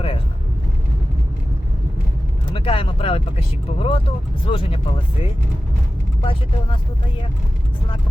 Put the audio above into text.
Обережно. Вмикаємо правий показчик повороту, звуження полоси. Бачите, у нас тут є знак.